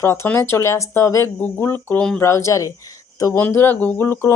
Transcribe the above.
প্রথমে চলে আসতে হবে গুগল ক্রোম ব্রাউজারে। তো বন্ধুরা, গুগল ক্রোম।